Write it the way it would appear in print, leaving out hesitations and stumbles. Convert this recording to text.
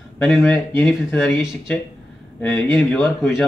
Ben elime yeni filtreler geçtikçe yeni videolar koyacağım.